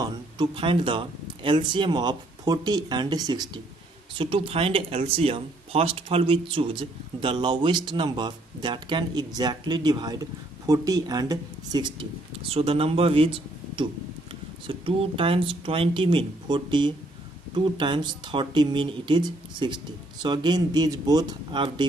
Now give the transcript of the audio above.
To find the LCM of 40 and 60. So to find LCM, first of all we choose the lowest number that can exactly divide 40 and 60. So the number is 2. So 2 times 20 mean 40, 2 times 30 mean it is 60. So again these both are